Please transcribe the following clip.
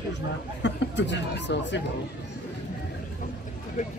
Нужна. Тут же написал сигнал.